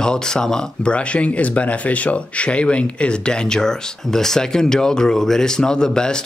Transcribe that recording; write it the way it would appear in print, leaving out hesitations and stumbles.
Hot summer. Brushing is beneficial, shaving is dangerous. The second dog group that is not the best